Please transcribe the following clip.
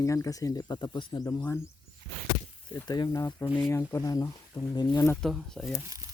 Kasi hindi pa tapos na damuhan. So ito yung na-pruningan ko na, no. Itong linya na to. So ayan.